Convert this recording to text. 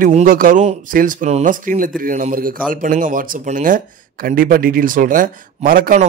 உங்கள் காரும் சேல்ஸ் பண்ணணும்னா ஸ்க்ரீனில் தெரியுற நம்பருக்கு கால் பண்ணுங்கள், வாட்ஸ்அப் பண்ணுங்கள். கண்டிப்பாக டீட்டெயில் சொல்கிறேன். மறக்காம.